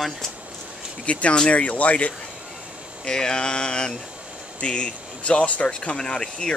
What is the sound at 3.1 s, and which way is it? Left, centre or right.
Speech, centre.